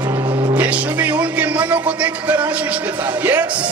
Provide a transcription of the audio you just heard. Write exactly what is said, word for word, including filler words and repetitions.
यीशु भी उनके मनों को देखकर आशीष देता है। यस।